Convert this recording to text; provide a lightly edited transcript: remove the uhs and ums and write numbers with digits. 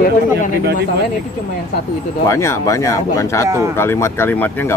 Postingan yang dimasalahin itu cuma yang satu itu doang. Banyak, banyak, bukan satu. Kalimat-kalimatnya nggak.